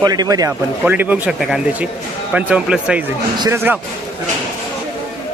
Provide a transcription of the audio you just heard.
क्वालिटीमध्ये आपण क्वालिटी बघू शकता कांद्याची, 55+ साईज आहे. शिरसगाव.